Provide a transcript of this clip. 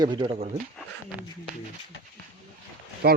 ভিডিওটা করবেন। তোমার।